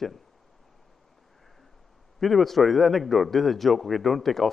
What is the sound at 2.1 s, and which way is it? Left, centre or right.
A man's voice, centre.